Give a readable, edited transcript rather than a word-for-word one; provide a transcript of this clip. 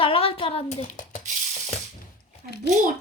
날아갈 줄 알았는데. 아, 뭐.